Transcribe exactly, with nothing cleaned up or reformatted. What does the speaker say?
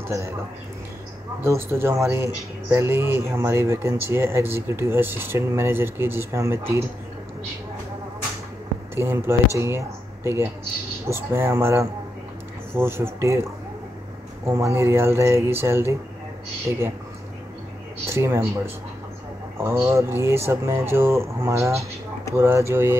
रहेगा। दोस्तों, जो हमारी पहली हमारी वैकेंसी है executive assistant manager की, जिसमें हमें तीन तीन एम्प्लॉय चाहिए, ठीक है। उसमें हमारा four fifty Omani रियाल रहेगी सैलरी, ठीक है, थ्री मेंबर्स। और ये सब में जो हमारा पूरा जो ये।